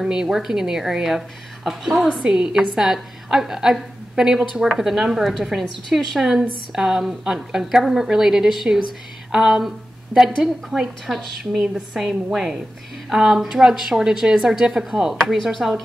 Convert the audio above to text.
Me working in the area of policy is that I've been able to work with a number of different institutions on government-related issues that didn't quite touch me the same way. Drug shortages are difficult. Resource allocation.